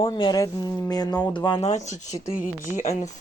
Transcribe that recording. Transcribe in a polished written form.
Redmi Note 12 4G.